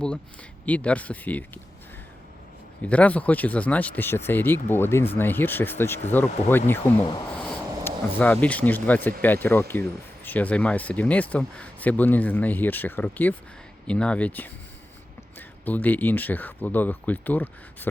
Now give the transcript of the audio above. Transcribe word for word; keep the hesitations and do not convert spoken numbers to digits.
І Дар Софіївки. Відразу хочу зазначити, що цей рік був один з найгірших з точки зору погодних умов. За більш ніж двадцять п'ять років, що я займаюся садівництвом, це був один з найгірших років, і навіть плоди інших плодових культур.